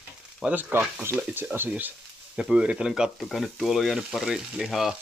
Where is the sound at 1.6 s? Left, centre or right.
Right.